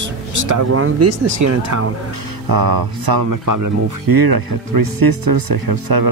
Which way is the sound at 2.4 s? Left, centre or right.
Right.